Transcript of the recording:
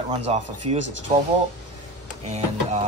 It runs off a fuse. It's 12 volt, and